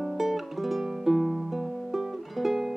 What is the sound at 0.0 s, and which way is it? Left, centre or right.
Music, centre.